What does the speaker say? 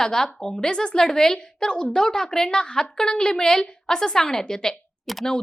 जागा काँग्रेसच लढवेल तर उद्धव ठाकरेंना हातकणंगले मिळेल असं सांगण्यात येते. इथनं.